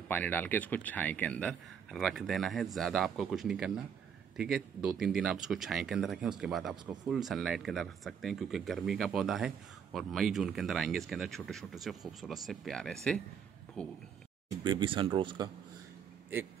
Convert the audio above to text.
पानी डाल के इसको छाए के अंदर रख देना है, ज़्यादा आपको कुछ नहीं करना, ठीक है। 2-3 दिन आप इसको छाए के अंदर रखें, उसके बाद आप इसको फुल सनलाइट के अंदर रख सकते हैं, क्योंकि गर्मी का पौधा है और मई जून के अंदर आएंगे इसके अंदर छोटे छोटे से खूबसूरत से प्यारे से फूल। बेबी सन रोज़ का एक।